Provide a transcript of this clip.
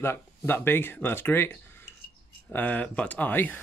That big, that's great. But I